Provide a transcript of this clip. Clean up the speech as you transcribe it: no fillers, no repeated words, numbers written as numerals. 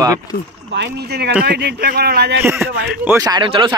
भाई नीचे निकल रहा है, ट्रक वाला उड़ा जाए तो भाई। वो साइड में चलो।